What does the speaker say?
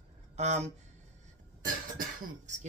Excuse